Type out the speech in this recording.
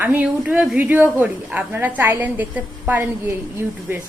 আমি ইউটিউবে ভিডিও করি, আপনারা চাইলেন দেখতে পারেন গিয়ে ইউটিউবে।